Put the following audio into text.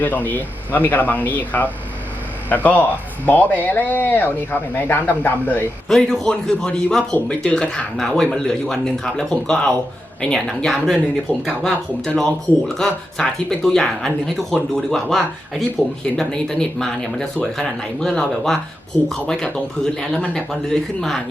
ด้วยตรงนี้ก็มีกระมังนี้อีกครับ แล้วก็บอแบแล้วนี่ครับเห็นไหมน้ำดำๆเลย เฮ้ยทุกคนคือพอดีว่าผมไปเจอกระถางมาเว้ยมันเหลืออยู่อันนึงครับแล้วผมก็เอาไอเนี่ยหนังยางมาด้วยอันนึงเดี๋ยวผมกะว่าผมจะลองผูกแล้วก็สาธิตเป็นตัวอย่างอันนึงให้ทุกคนดูดีกว่าว่าไอที่ผมเห็นแบบในอินเทอร์เน็ตมาเนี่ยมันจะสวยขนาดไหนเมื่อเราแบบว่าผูกเขาไว้กับตรงพื้นแล้วมันแบบว่าเลื้อยขึ้นมา